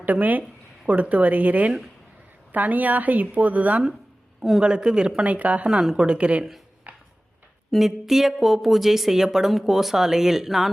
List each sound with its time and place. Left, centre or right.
0.0 s a woman's voice: right
4.4 s a man's voice: centre
4.6 s speech: centre
5.6 s a woman's voice: centre
6.0 s speech: right
6.9 s tick-tock: right
7.7 s a woman's voice: centre